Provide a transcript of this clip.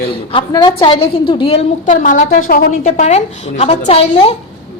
আপনারা চাইলে কিন্তু রিয়েল মুক্তার মালাটা সহ নিতে পারেন, আবার চাইলে।